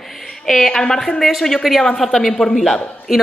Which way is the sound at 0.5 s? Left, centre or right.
Centre.